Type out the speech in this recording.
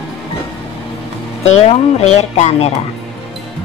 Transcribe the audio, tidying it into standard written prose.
Ito yung rear camera.